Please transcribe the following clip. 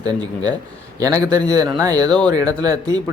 தெரிஞ்சுக்குங்க. எனக்கு தெரிஞ்சது என்னென்னா, ஏதோ ஒரு இடத்துல தீ.